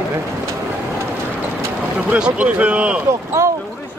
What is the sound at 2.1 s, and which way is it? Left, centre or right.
Speech, centre.